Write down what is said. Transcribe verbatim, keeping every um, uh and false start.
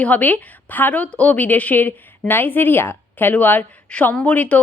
হবে ভারত ও বিদেশের নাইজেরিয়া খেলোয়াড় সম্বলিত।